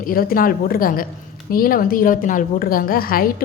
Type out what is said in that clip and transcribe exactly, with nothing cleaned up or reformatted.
இருபத்தி நாலு போட்டிருக்காங்க. நீளம் வந்து இருபத்தி நாலு போட்டிருக்காங்க. ஹைட்டு.